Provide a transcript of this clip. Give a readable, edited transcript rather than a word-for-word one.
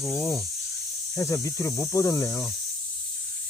해서 밑으로 못 뻗었네요.